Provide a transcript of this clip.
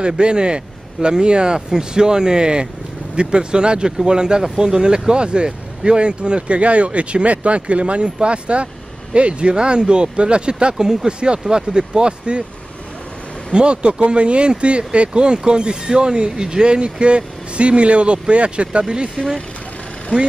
Bene la mia funzione di personaggio che vuole andare a fondo nelle cose, io entro nel cagaio e ci metto anche le mani in pasta, e girando per la città comunque sia ho trovato dei posti molto convenienti e con condizioni igieniche simili europee accettabilissime. Quindi.